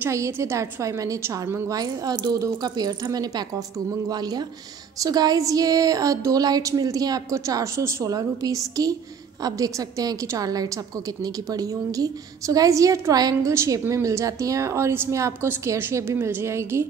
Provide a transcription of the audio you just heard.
चाहिए थे, that's why मैंने 4 मंगवाए। दो दो का पेयर था, मैंने pack of 2 मंगवा लिया। सो गाइज़ ये 2 लाइट्स मिलती हैं आपको 416 रुपीज़ की। आप देख सकते हैं कि 4 लाइट्स आपको कितने की पड़ी होंगी। सो गाइज़ ये ट्रायंगल शेप में मिल जाती हैं और इसमें आपको स्क्वायर शेप भी मिल जाएगी।